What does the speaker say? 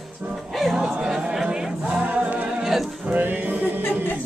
Hey, that was good. Yes.